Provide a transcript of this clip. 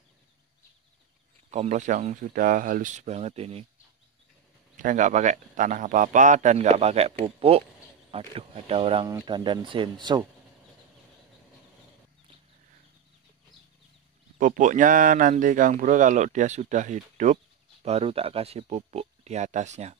Kompos yang sudah halus banget ini. Saya nggak pakai tanah apa-apa dan nggak pakai pupuk. Aduh, ada orang dandan senso. Pupuknya nanti Kang Bro kalau dia sudah hidup baru tak kasih pupuk di atasnya.